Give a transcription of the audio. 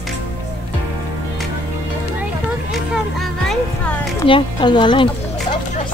Maar guck, ich kann allein fahren. Ja, also allein.